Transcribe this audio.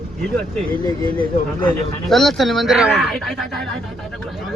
गेली वाटते. गेले गेले, झोपले. चल ना, शनी मंदिर राहून.